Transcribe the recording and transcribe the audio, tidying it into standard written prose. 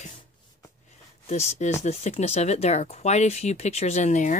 This is the thickness of it. There are quite a few pictures in there.